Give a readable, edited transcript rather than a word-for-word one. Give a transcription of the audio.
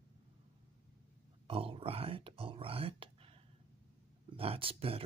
All right, all right. That's better.